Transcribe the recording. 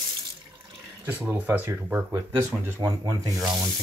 Just a little fussier to work with. This one, just one finger on, one finger.